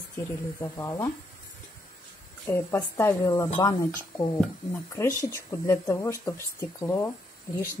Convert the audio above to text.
Стерилизовала. Поставила баночку на крышечку для того, чтобы стекло лишнее.